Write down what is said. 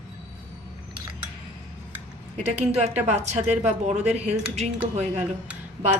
এটা কিন্তু একটা বাচ্চাদের বা বড়দের হেলথ ড্রিঙ্কও হয়ে গেল।